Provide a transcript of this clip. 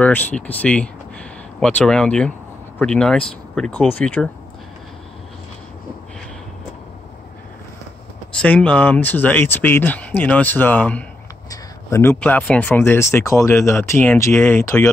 You can see what's around you. Pretty nice, pretty cool feature. Same, this is the 8-speed. You know, this is the new platform from this. They called it the TNGA, Toyota